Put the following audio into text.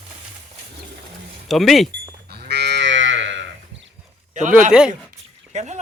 चोंबी चोंबी होते.